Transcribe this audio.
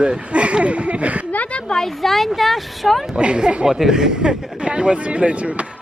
Ich werde dabei sein, da schon. What did he say? He wants to play too.